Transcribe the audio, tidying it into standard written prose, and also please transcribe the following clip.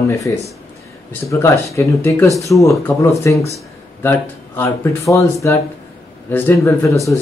May face. Mr. Prakash, can you take us through a couple of things that are pitfalls that resident welfare